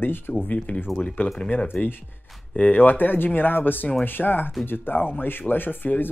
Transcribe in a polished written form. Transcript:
Desde que eu vi aquele jogo ali pela primeira vez, eu até admirava assim o Uncharted e tal, mas o Last of Us